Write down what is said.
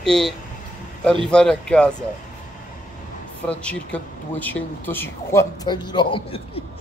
E arrivare a casa fra circa 250 km.